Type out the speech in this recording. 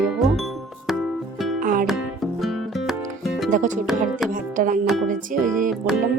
নেব। আর দেখো ছোটো হাঁড়িতে ভাতটা রান্না করেছি, ওই যে বললাম।